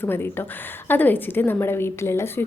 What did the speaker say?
മതി കേട്ടോ. അത് വെച്ചിട്ട് നമ്മുടെ വീട്ടിലുള്ള സ്വിച്ച്